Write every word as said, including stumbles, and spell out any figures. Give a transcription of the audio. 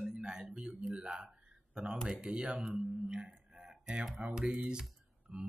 Như này, ví dụ như là ta nói về cái um, lờ đê.